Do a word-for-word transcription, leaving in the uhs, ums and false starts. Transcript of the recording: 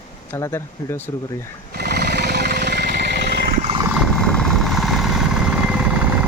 चला तर व्हिडिओ सुरू करूया.